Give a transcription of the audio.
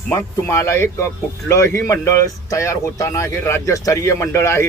मग तुम्हाला एक कुठलंही मंडळ तयार होताना हे राज्यस्तरीय मंडळ आहे.